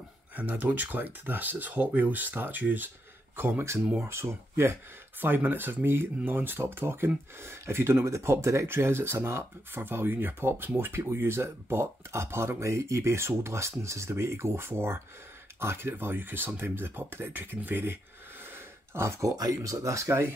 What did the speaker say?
And I don't just collect this, it's Hot Wheels, statues, comics and more. So yeah, 5 minutes of me non-stop talking. If you don't know what the Pop Directory is, it's an app for valuing your pops. Most people use it, but apparently eBay sold listings is the way to go for accurate value, because sometimes the Pop Directory can vary. I've got items like this guy.